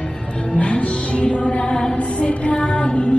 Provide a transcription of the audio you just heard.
真っ白な世界。